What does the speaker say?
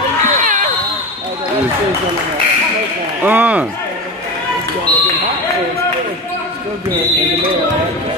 Still good.